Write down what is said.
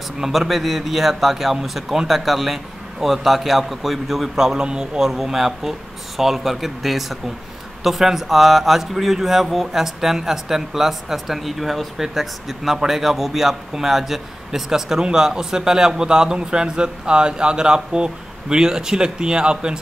Number पे दे दिया है ताकि आप मुझसे कांटेक्ट कर लें और ताकि आपका कोई भी जो भी प्रॉब्लम हो और वो मैं आपको सॉल्व करके दे सकूं। तो फ्रेंड्स, आज की वीडियो जो है वो S10, S10 Plus, S10e जो है उस पर टैक्स जितना पड़ेगा वो भी आपको मैं आज डिस्कस करूंगा। उससे पहले आपको बता दूं फ्रेंड्स, आज अगर आपको वीडियो अच्छी लगती है, आपको इन